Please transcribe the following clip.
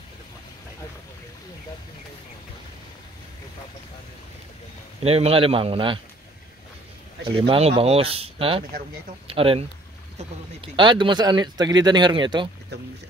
Ini yung mga alimango na. Alimango, bangos. Ha? May harong niya ito. Aren? Ito pa may pig. Ah, duman sa tagilidan ng harong ito. Itong.